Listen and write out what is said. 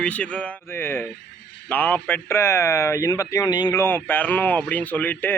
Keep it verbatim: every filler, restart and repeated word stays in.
விஷயத்தை தான் அது நான் பெற்ற இன்பத்தையும் நீங்களும் பெறணும் அப்படின்னு சொல்லிட்டு.